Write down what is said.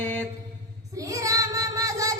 श्रीराम माझा.